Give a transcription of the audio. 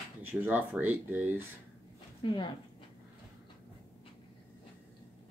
And she was off for 8 days. Yeah.